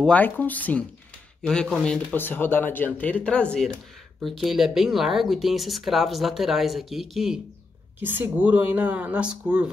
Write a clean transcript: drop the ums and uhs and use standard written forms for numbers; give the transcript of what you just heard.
O Icon, sim, eu recomendo para você rodar na dianteira e traseira, porque ele é bem largo e tem esses cravos laterais aqui que seguram aí nas curvas.